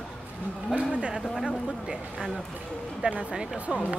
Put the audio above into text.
また後から送って、旦那さんにとそう思う。